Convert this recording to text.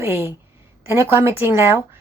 เอง แต่ในความเป็นจริงแล้ว